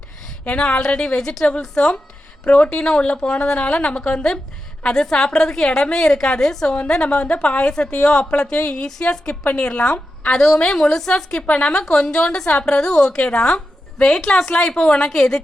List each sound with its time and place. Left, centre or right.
0.4 s a woman's voice: left
10.3 s a woman's voice: centre
11.4 s a woman's voice: left
11.7 s a woman's voice: centre
13.1 s a woman's voice: left
14.9 s a woman's voice: centre